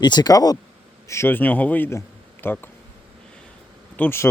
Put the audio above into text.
І цікаво, що з нього вийде. Так. Тут ще